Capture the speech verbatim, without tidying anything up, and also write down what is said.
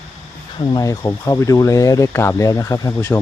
ข้างในผมเข้าไปดูแล้วได้กราบแล้วนะครับท่านผู้ชม